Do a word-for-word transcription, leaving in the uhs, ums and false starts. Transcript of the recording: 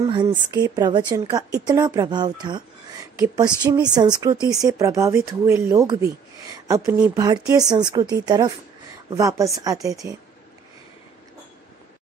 परमहंस के प्रवचन का इतना प्रभाव था कि पश्चिमी संस्कृति से प्रभावित हुए लोग भी अपनी भारतीय संस्कृति तरफ वापस आते थे।